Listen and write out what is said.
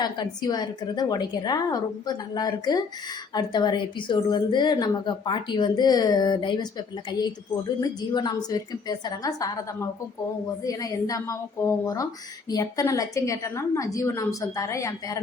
கன்சீவாக இருக்கிறத உடைக்கிறா. ரொம்ப நல்லா இருக்குது. அடுத்த வர எபிசோடு வந்து நமக்கு பாட்டி வந்து டைவர்ஸ் பேப்பரில் கையெழுத்து போடுன்னு ஜீவனாம்சம் வரைக்கும் பேசுகிறாங்க. சாரதாம்மாவுக்கும் கோவம் வருது. ஏன்னா எந்த அம்மாவும் கோவம் வரும். நீ எத்தனை லட்சம் கேட்டனாலும் நான் ஜீவனாம்சம் தரேன், என் பேரன்.